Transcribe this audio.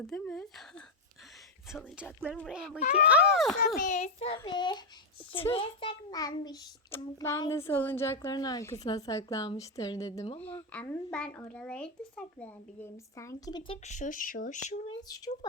Değil mi? Salıncakların buraya bakayım. Tabii tabii. Şuraya saklanmıştım. Ben de salıncakların arkasına saklanmıştır dedim ama. Ama ben oraları da saklanabilirim. Sanki bir tek şu, şu, şu ve şu.